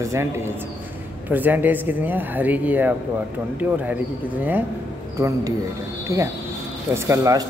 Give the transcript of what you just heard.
Present age कितनी है, हरी की है आपके पास 20 और हैरी की कितनी है 28 है, ठीक है। तो इसका लास्ट।